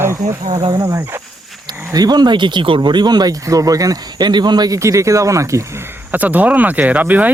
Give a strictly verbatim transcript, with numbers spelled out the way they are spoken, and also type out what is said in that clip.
এখানে থাকা যাবে না ভাই। রিপন ভাইকে কি করবো? রিপন ভাইকে কি করবো এখানে? এ রিপন ভাইকে কি রেখে যাবো নাকি? আচ্ছা ধরো না কে রাব্বি ভাই।